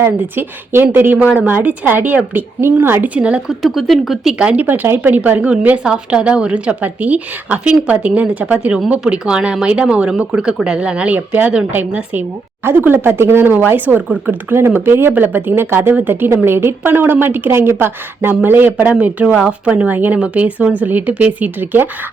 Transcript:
இருந்துச்சு. ஏன் தெரியுமா? நம்ம அடித்த அடி அப்படி. நீங்களும் அடித்து நல்லா குத்து குத்துன்னு குத்தி கண்டிப்பாக ட்ரை பண்ணி பாருங்கள். உண்மையாக சாஃப்டாக தான் வரும் சப்பாத்தி. அஃப்ரின் பார்த்தீங்கன்னா இந்த சப்பாத்தி ரொம்ப பிடிக்கும். ஆனால் மைதா மாவு ரொம்ப கொடுக்கக்கூடாதுல்ல, அதனால் எப்பயாவது ஒன் டைம் தான் செய்வோம். அதுக்குள்ளே பார்த்தீங்கன்னா நம்ம வாய்ஸ் ஓவர் கொடுக்கறதுக்குள்ளே நம்ம பெரிய பிள்ளை பார்த்தீங்கன்னா கதவை தட்டி நம்மளை எடிட் பண்ண விட மாட்டேங்கிறாங்கப்பா. நம்மளே எப்படா மெட்ரோவை ஆஃப் பண்ணுவாங்க, நம்ம பேசுவோம்னு சொல்லிட்டு பேசிகிட்டு இருக்கேன்.